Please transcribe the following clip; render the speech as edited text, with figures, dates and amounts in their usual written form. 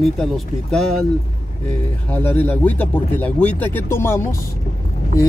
Al hospital, jalar el agüita, porque el agüita que tomamos